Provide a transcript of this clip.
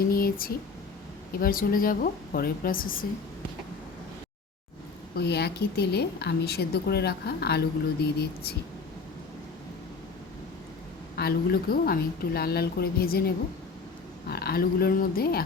নিয়েছি। এবার চলে যাব পরের প্রসেসে। ওই একই তেলে আমি সেদ্ধ করে রাখা আলুগুলো দিয়ে দিচ্ছি। আলুগুলোকেও আমি একটু লাল লাল করে ভেজে নেব। আর আলুগুলোর মধ্যে।